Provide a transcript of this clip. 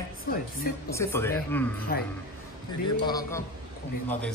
そうです。セットセットで、はい。で、レバーがこんなデ